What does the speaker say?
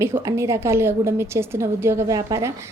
మీకు అన్ని రకాలుగా కూడా మీరు చేస్తున్న ఉద్యోగ, వ్యాపార.